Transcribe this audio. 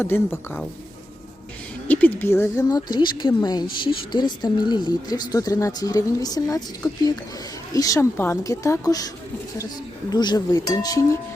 Один бокал. І під біле вино трішки менші, 400 мл, 113 гривень 18 копійок. І шампанки також, зараз дуже витончені.